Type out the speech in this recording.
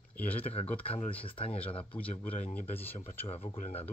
I jeżeli taka God Candle się stanie, że ona pójdzie w górę i nie będzie się patrzyła w ogóle na dół,